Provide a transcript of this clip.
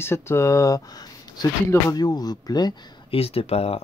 Ce style de review vous plaît, n'hésitez pas.